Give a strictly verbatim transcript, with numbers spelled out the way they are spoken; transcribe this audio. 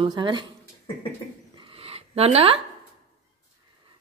ମୋ ସାଙ୍ଗରେ ଧନ।